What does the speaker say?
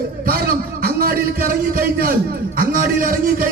കാരണം അങ്ങാടിയിലേക്ക് ഇറങ്ങിക്കഴിഞ്ഞാൽ, അങ്ങാടിയിൽ.